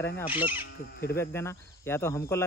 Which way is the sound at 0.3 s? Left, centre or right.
Centre.